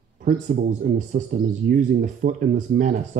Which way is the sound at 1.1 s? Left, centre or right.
Right.